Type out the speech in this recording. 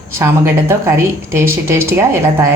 శామగడ్డతో curry టేస్టీగా ఎలా తయారు.